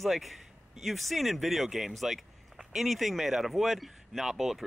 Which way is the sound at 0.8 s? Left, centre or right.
Centre.